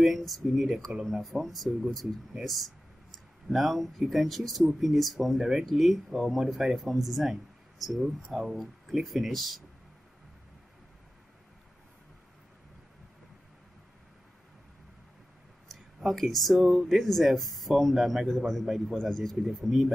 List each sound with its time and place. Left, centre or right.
0.0 s speech: centre
5.7 s speech: centre
16.0 s speech: centre
18.9 s speech: centre
19.3 s speech: centre